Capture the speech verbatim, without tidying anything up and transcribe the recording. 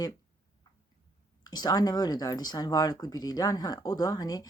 İşte annem öyle derdi işte hani varlıklı biriyle yani o da hani.